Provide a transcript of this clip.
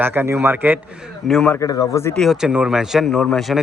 Dhaka new market, new মার্কেটের অপোজিটই হচ্ছে নূর mansion. নূর ম্যানশনের।